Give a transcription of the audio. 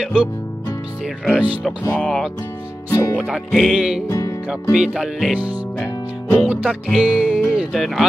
Upp sin röst och kvad. Sådan är kapitalismen, otack är den.